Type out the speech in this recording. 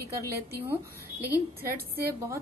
कर लेती हूँ, लेकिन थ्रेड से बहुत।